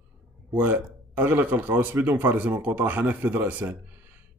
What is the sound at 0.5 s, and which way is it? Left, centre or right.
Speech, right.